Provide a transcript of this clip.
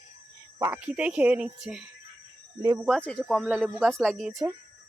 পাখিতেই খেয়ে নিচ্ছে। লেবু গাছ, এই যে কমলা লেবু গাছ লাগিয়েছে।